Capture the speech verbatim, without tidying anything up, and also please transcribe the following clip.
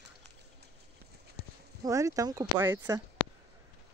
Ларри там купается.